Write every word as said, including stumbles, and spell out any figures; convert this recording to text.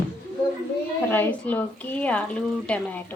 రైస్లోకి ఆలు టమాటో.